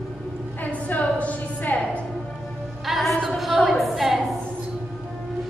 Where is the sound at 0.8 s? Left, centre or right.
Left.